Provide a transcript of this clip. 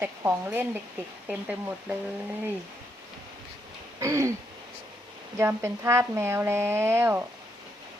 แต่ของเล่นเด็กๆเต็มไปหมดเลย ยอมเป็นทาสแมวแล้ว